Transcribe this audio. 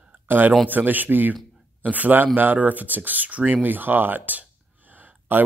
And I don't think they should be, and for that matter, if it's extremely hot, I